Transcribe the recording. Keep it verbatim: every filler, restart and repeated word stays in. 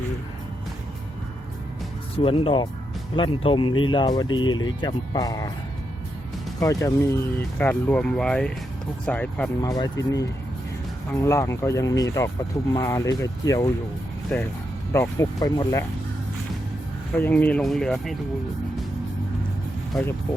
สวนดอกลั่นทมลีลาวดีหรือจำปา ก็จะมีการรวมไว้ทุกสายพันธุ์มาไว้ที่นี่ ข้างล่างก็ยังมีดอกปทุมมาหรือกระเจียวอยู่ แต่ดอกหุบไปหมดแล้ว ก็ยังมีหลงเหลือให้ดูอยู่ ก็จะโผล่